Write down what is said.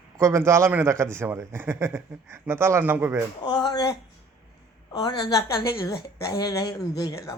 কইবেন তো আলামিনে ধাক্কা দিছে আমারে, না তালার নাম কইবেন? ওরে ওরে ধাক্কা দিলে।